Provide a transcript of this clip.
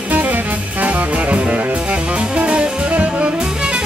(no speech)